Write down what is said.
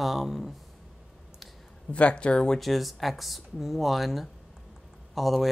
vector, which is x1 all the way